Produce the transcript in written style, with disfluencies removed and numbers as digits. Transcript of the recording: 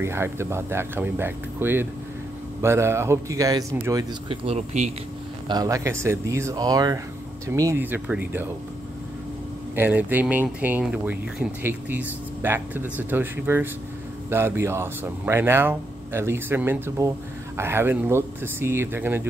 Hyped about that coming back to Quid. But I hope you guys enjoyed this quick little peek. Like I said, these are, to me, these are pretty dope. And if they maintained where you can take these back to the Satoshiverse, that would be awesome. Right now, at least they're mintable. I haven't looked to see if they're going to do